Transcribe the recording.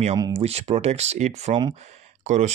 which protects it from corrosion.